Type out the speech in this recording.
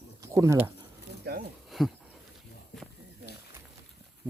คุณเหรอ จัง.